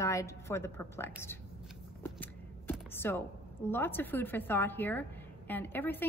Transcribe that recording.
Guide for the Perplexed. So lots of food for thought here, and everything.